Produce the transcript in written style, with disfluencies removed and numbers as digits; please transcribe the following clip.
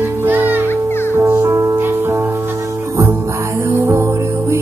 By the water.